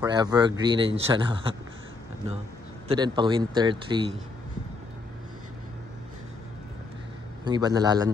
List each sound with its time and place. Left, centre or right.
0.0 s speech: centre
2.9 s speech: centre
7.4 s speech: centre